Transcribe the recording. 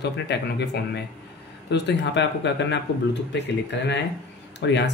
अपने टेक्नो के फ़ोन में। तो दोस्तों यहाँ पे आपको क्या करना है, आपको ब्लूटूथ पे क्लिक करना है और यहाँ।